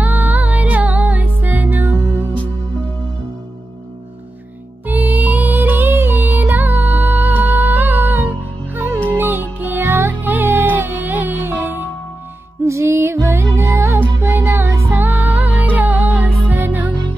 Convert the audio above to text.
सनम। तेरे नाम हमने किया है जीवन अपना सारा सनम।